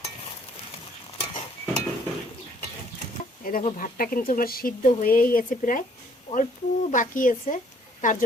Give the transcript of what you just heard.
এই দেখো ভাতটা কিন্তু আমার সিদ্ধ হয়েই গেছে, প্রায় অল্প বাকি আছে, তার জন্য।